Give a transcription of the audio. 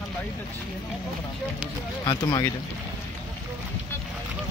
हाँ तुम आगे जाओ।